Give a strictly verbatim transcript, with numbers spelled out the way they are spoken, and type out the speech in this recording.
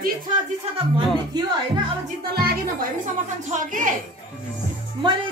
जित्छ जित्छ त भन्ने थियो होइन, अब जित्न लागेन भए पनि समर्थन छ के। मैले।